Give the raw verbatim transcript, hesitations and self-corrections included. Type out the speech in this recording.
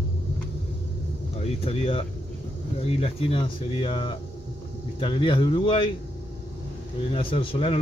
Ahí estaría, ahí la esquina sería Cristalerías de Uruguay, que viene a ser Solano.